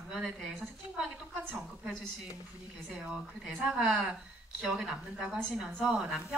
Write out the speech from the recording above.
장면에 대해서 채팅방에 똑같이 언급해주신 분이 계세요. 그 대사가 기억에 남는다고 하시면서 남편.